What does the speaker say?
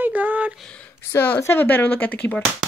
God. So let's have a better look at the keyboard.